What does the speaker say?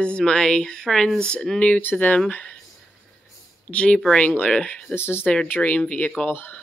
This is my friends new to them Jeep Wrangler. This is their dream vehicle.